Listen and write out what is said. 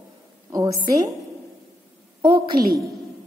ओ से ओखली।